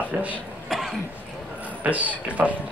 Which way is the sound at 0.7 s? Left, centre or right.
Centre.